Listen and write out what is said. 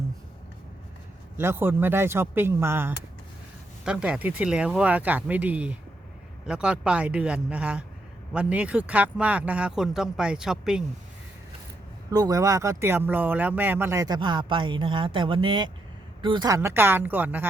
แล้วคนไม่ได้ช้อปปิ้งมา ตั้งแต่อาทิตย์ที่แล้วเพราะว่าอากาศไม่ดี แล้วก็ปลายเดือนนะคะ วันนี้คึกคักมากนะคะ คนต้องไปช้อปปิ้ง ลูกไว้ว่าก็เตรียมรอแล้วแม่เมื่อไรจะพาไปนะคะ แต่วันนี้ ดูสถานการณ์ก่อนนะคะ